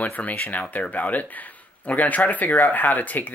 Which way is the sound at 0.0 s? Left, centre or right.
Left.